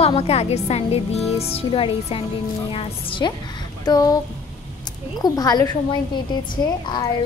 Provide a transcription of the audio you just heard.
আমাকে আগের সানডে দিয়ে এসেছিলো আর এই সানডে নিয়ে আসছে। তো খুব ভালো সময় কেটেছে। আর।